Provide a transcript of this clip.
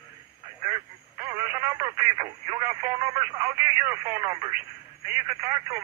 Bro, there's a number of people. You don't got phone numbers? I'll give you the phone numbers. And you can talk to them.